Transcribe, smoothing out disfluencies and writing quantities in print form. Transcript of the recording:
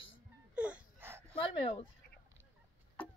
مال میاوز.